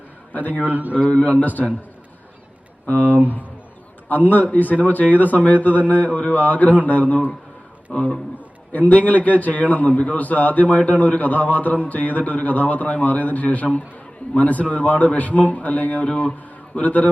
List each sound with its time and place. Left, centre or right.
0.3 s a man's voice: left
0.7 s speech: right
1.1 s a man's voice: left
2.9 s speech: right
4.1 s a man's voice: left
16.0 s speech: left
16.7 s a man's voice: left